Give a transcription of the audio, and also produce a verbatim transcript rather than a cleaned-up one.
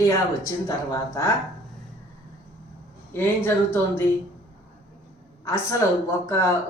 వచ్చిన తర్వాత ఏం జరుగుతోంది అసలు? ఒక.